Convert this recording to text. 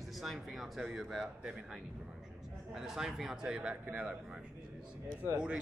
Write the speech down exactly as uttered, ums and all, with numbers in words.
The same thing I'll tell you about Devin Haney Promotions, and the same thing I'll tell you about Canelo Promotions is Yes, sir. all these.